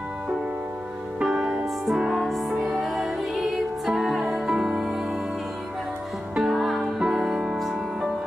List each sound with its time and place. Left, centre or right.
1.2 s music: centre
6.3 s music: centre